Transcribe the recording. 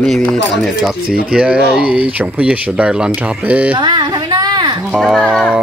Ni ta nè cho gì thì chúng phải sửa đời lần cho bé.